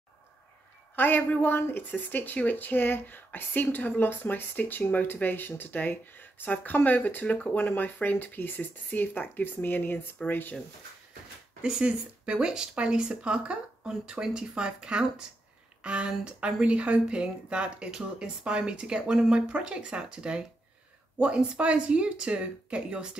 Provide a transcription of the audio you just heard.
Hi everyone, it's the Stitchy Witch here. I seem to have lost my stitching motivation today, so I've come over to look at one of my framed pieces to see if that gives me any inspiration. This is Bewitched by Lisa Parker on 25 count, and I'm really hoping that it'll inspire me to get one of my projects out today. What inspires you to get your